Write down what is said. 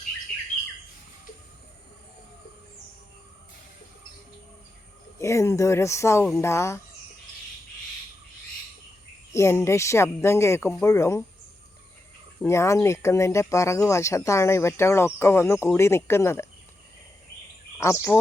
എന്തൊരു സൗണ്ടാ! എന്റെ ശബ്ദം കേൾക്കുമ്പോഴും ഞാൻ നിൽക്കുന്നതിന്റെ പിറകു വശത്താണ് ഇവറ്റകളൊക്കെ വന്ന് കൂടി നിൽക്കുന്നത്. അപ്പോൾ.